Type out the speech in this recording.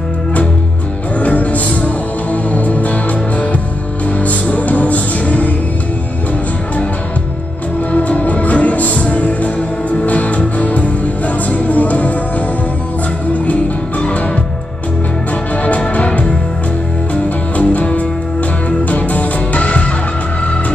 Early song, slow most change, one grain of sand, 1,000 worlds of clean.